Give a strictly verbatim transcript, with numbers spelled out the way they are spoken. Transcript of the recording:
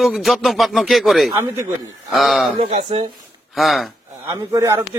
যত্ন পাত্ন কে করে? আমি তো করি, আহ। লোক আছে। হ্যাঁ। আমি করি, আরো।